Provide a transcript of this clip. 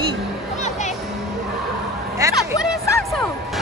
Come on, Zay. Epic. Put his socks on.